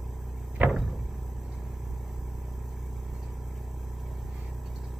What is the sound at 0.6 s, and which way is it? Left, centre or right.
Vehicle, right.